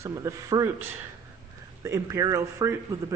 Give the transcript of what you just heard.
Some of the fruit, the imperial fruit with a bit